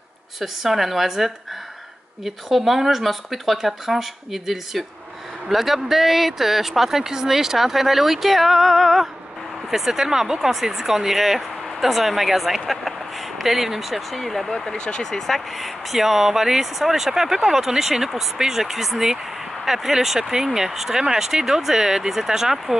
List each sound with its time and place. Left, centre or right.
0.4 s speech: centre
9.7 s speech: centre
14.7 s speech: left
15.3 s speech: centre